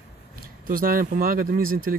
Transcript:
To znanje nam pomaga, da mi z